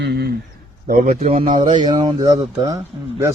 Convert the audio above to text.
5531 ಆದ್ರೆ ಏನೋ ಒಂದು ಇದಾದತ್ತ.